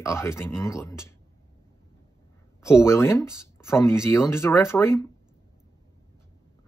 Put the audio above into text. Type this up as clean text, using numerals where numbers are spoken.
Are hosting England. Paul Williams from New Zealand is the referee.